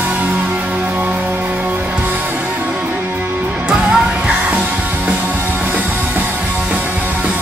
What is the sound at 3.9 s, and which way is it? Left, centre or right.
Music, centre.